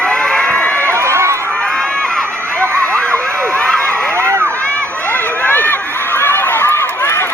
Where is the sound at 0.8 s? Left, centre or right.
Right.